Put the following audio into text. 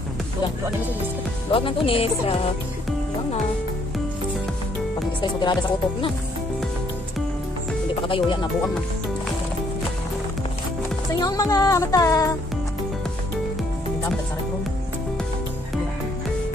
Luwag na tunis. Luwag ng tunis. Luwag na. Pag stress mo tirada sa utok na. Hindi pa katayo yan, nabuang na. Sa iyong mga mata. Tama sa retro.